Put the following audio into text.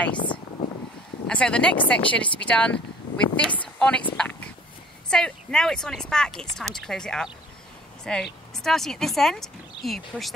And so the next section is to be done with this on its back. So now it's on its back, it's time to close it up. So starting at this end, you push